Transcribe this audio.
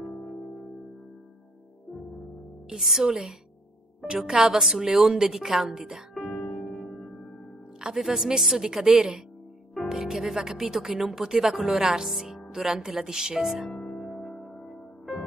Il sole giocava sulle onde di Candida. Aveva smesso di cadere perché aveva capito che non poteva colorarsi durante la discesa.